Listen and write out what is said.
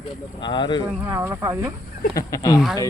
6. కొంచెం అవల కాదు.